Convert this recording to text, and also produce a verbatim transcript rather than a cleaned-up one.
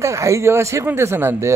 아이디어가 세 군데서 난대요.